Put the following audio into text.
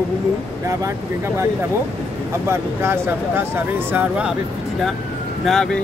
Obumu n'abantu be nga bwali nabo. Allah atutaasa, atutaasa ab'ensaalwa, ab'effitina n'abe.